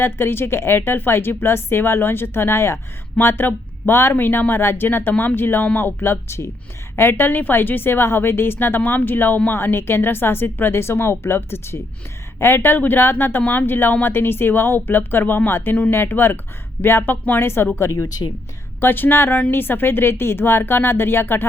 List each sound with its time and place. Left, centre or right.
0.0 s a woman's voice: left
6.9 s a woman's voice: left
17.7 s speech: left
18.8 s a woman's voice: left